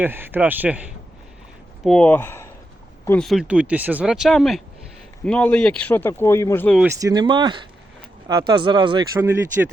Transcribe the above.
Краще поконсультуйтеся з врачами. Ну, але якщо такої можливості нема, а та зараза, якщо не лічити,